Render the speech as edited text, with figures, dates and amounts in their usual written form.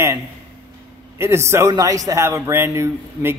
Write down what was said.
And it is so nice to have a brand new MiG.